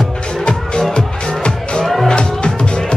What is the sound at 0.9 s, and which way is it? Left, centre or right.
Music, left.